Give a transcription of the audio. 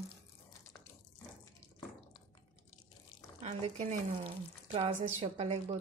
అందుకే నేను ప్రాసెస్ చెప్పలేకపోతున్నాను.